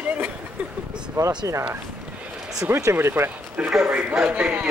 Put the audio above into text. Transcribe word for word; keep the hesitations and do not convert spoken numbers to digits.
素晴らしいな。すごい煙これ。